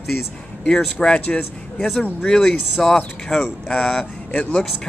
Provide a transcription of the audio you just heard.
These ear scratches. He has a really soft coat. It looks